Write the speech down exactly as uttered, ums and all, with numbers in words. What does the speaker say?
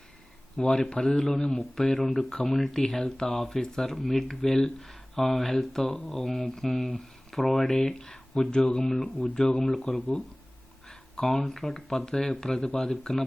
వారి పరిధిలోని ముప్పై రెండు community health officer, mid level health provider ఉద్యోగములు ఉద్యోగముల కొరకు కాంట్రాక్ట్ పద్ధ ప్రాతిపదికన.